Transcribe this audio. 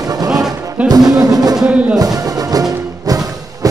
Trachten wir sie Befehle.